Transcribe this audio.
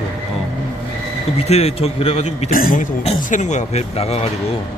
그 밑에 저기 그래가지고 밑에 구멍에서 새는 거야. 배 나가가지고.